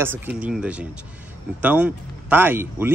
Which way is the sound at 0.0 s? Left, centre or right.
Centre.